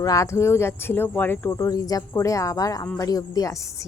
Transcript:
রাত হয়েও যাচ্ছিল, পরে টোটো রিজার্ভ করে আবার আমবাড়ি অবধি আসছি।